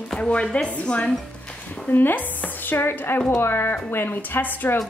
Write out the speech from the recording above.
I wore this one. Then this shirt I wore when we test drove